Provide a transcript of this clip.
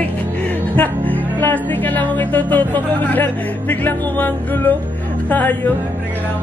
Plastic, alam mong itututok ko, biglang umanggulo. Ayop.